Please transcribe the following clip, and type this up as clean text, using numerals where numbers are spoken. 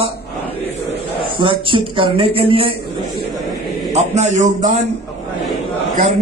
सुरक्षित करने के लिए अपना योगदान करने।